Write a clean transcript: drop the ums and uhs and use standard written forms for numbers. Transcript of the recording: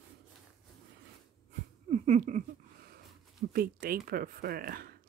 Big diaper for a